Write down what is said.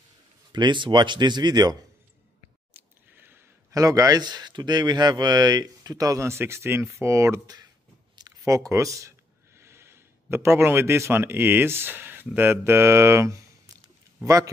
Please watch this video. Hello guys, today we have a 2016 Ford Focus. The problem with this one is that the vacuum